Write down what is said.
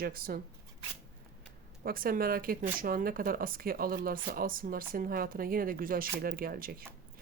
Bak sen merak etme, şu an ne kadar askıya alırlarsa alsınlar senin hayatına yine de güzel şeyler gelecek.